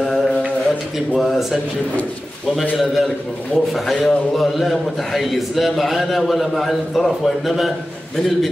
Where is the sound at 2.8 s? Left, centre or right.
Centre.